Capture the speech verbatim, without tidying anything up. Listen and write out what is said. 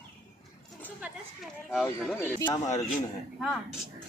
तुमको पता है? आओ चलो, मेरा नाम अर्जुन है। हाँ।